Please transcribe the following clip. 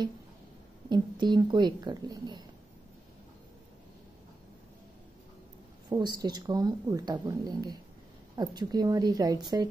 इन तीन को एक कर लेंगे। फोर्थ स्टिच को हम उल्टा बुन लेंगे। अब चूंकि हमारी राइट साइड।